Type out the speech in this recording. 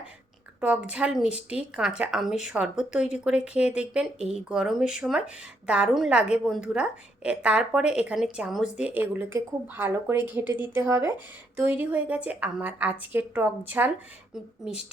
টক ঝাল মিষ্টি কাঁচা আমের শরবত তৈরি করে খেয়ে দেখবেন, এই গরমের সময় দারুণ লাগে বন্ধুরা। তারপরে এখানে চামচ দিয়ে এগুলোকে খুব ভালো করে ঘেঁটে দিতে হবে। তৈরি হয়ে গেছে আমার আজকের টক ঝাল মিষ্টি।